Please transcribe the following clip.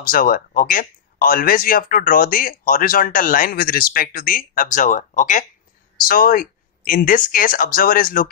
Observer. Okay, always we have to draw the horizontal line with respect to the observer. Okay, so in this case observer is